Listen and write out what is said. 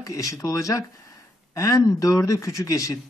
Eşit olacak. N 4'e küçük eşit.